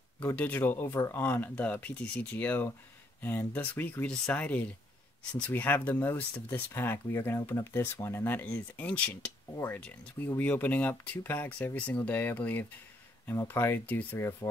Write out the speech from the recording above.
Go digital over on the PTCGO. And this week we decided, since we have the most of this pack, we are going to open up this one, and that is Ancient Origins. We will be opening up 2 packs every single day, I believe, and we'll probably do 3 or 4.